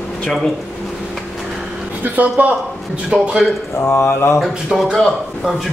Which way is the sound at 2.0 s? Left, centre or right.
Right.